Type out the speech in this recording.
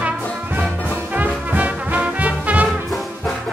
(no speech)